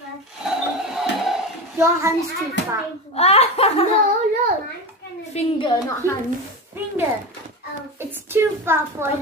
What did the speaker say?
Your hand's too fat. No, look. Finger, not hand. Finger. It's too far for.